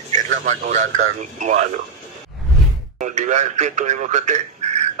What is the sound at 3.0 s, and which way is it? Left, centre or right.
Speech, right.